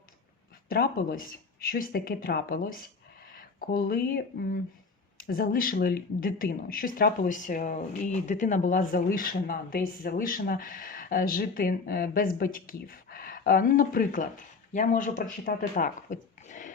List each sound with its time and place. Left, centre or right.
0.7 s speech: left